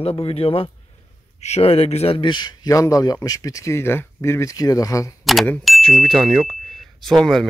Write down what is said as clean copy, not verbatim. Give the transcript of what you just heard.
Bu videoma şöyle güzel bir yan dal yapmış bitkiyle, bir bitkiyle daha diyelim. Çünkü bir tane yok. Son vermek.